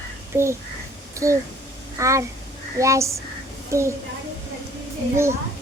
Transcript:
P Q R S T V.